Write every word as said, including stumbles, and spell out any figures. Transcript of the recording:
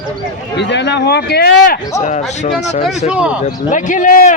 બીજાના હો કે ચારસો સડસઠ નું જબલું. લખી લે.